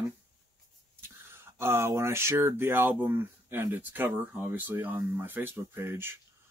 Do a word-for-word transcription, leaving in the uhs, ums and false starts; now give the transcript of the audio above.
Uh, when I shared the album and its cover, obviously, on my Facebook page,